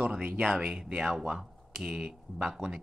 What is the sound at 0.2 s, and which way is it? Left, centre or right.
Speech, right.